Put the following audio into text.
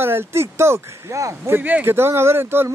Para el TikTok. Ya, muy bien. Que te van a ver en todo el mundo.